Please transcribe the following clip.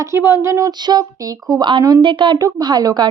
রাখি বন্ধন উৎসবটি খুব আনন্দে কাটুক, ভালো কাটুক।